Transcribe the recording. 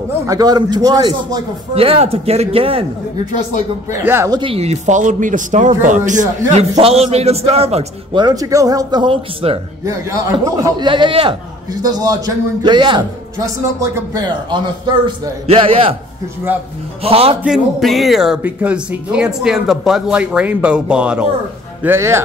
No, I got him twice. You dress up like a furry. Yeah, to get again. You're dressed like a bear. Yeah, look at you. You followed me to Starbucks. Yeah, you followed me to Starbucks. Why don't you go help the Hulkster? Yeah, I will help. Yeah. Because he does a lot of genuine good. Yeah. Dressing up like a bear on a Thursday. Yeah. Because you have hawking beer because he can't stand the Bud Light Rainbow bottle. Yeah.